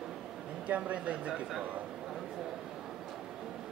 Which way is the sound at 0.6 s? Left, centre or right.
Right.